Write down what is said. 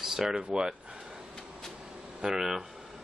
Start of what? I don't know.